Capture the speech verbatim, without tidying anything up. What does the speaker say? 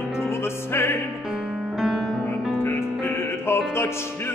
Do the same, and get rid of the children.